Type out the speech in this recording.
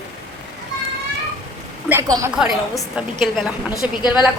দেখো আমার ঘরের অবস্থা বিকেলবেলা, মানুষের বিকেলবেলা।